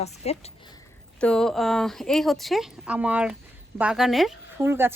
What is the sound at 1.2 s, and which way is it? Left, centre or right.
Speech, centre.